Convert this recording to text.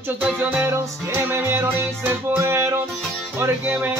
Muchos traicioneros que me vieron y se fueron, porque me